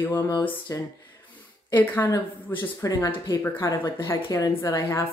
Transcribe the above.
Almost, and it kind of was just putting onto paper kind of like the headcanons that I have.